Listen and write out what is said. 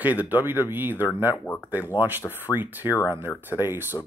Okay, the WWE, their network, they launched a free tier on there today, so